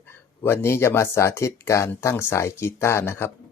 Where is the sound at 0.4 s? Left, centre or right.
Left.